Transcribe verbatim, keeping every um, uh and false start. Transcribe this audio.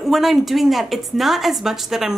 When I'm doing that, it's not as much that I'm